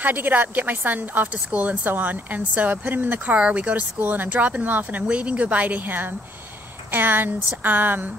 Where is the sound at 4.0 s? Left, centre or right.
Right.